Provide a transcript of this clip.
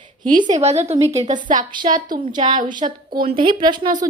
ही सेवा जर तुम्ही केली तर साक्षात तुमच्या आयुष्यात कोणतेही प्रश्न असू.